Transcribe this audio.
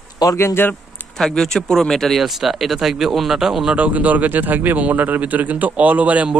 অর্গেনজার থাকবে হচ্ছে পুরো ম্যাটেরিয়ালসটা। এটা থাকবে ওড়নাটা, ওড়নাটাও কিন্তু অর্গেনজা থাকবে এবং ওড়নাটার ভিতরে কিন্তু অল ওভার।